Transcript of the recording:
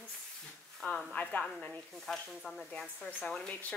I've gotten many concussions on the dance floor, so I want to make sure.